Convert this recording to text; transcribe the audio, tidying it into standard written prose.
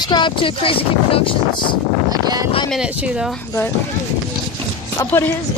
Subscribe to Crazy Kid Productions. Again. I'm in it too though, but I'll put his.